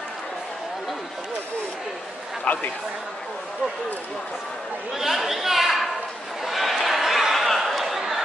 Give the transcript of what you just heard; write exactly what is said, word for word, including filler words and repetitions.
搞掂。